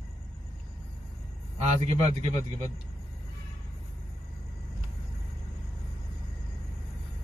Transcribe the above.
Ah, sige Brad, sige Brad, sige Brad.